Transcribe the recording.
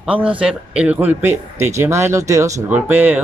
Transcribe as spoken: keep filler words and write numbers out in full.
Vamos a hacer el golpe de yema de los dedos, el golpe de dedos.